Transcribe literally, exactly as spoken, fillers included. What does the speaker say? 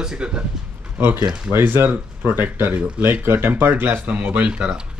ಸಿಗುತ್ತೆ. Okay, visor protector ಇದು, like tempered glass ನಮ್ಮ ಮೊಬೈಲ್ ಥರ.